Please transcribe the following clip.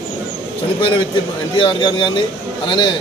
చనిపోయిన వ్యక్తి ఎన్టీఆర్ గారిని కానీ అలానే.